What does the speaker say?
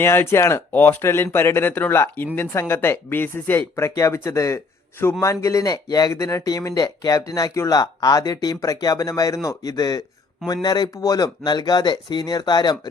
ശനിയാഴ്ചയാണ് Australian പര്യടനത്തിനുള്ള Indian സംഘത്തെ BCCI പ്രഖ്യാപിച്ചത്. ശുഭ്മാൻ ഗില്ലിനെ ഏകദിന ടീമിന്റെ ക്യാപ്റ്റനാക്കിയുള്ള ആദ്യ ടീം പ്രഖ്യാപനമായിരുന്നു ഇത്. മുന്നറിയിപ്പ് പോലും നൽകാതെ സീനിയർ താരം